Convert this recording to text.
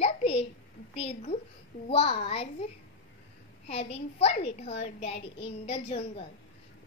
Pig was having fun with her daddy in the jungle.